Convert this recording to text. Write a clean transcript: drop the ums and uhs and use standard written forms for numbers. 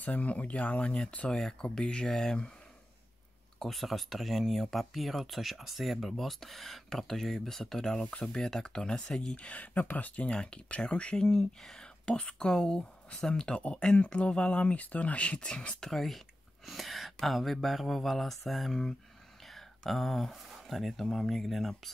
Jsem udělala něco jakoby, že kus roztrženého papíru, což asi je blbost, protože kdyby se to dalo k sobě, tak to nesedí. No prostě nějaký přerušení. Poskou jsem to oentlovala místo na šicím stroji a vybarvovala jsem, tady to mám někde napsané.